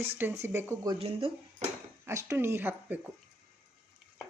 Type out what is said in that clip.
Consistency ಬೇಕು ಗೊಜ್ಜೊಂದು ಅಷ್ಟು ನೀರು ಹಾಕಬೇಕು.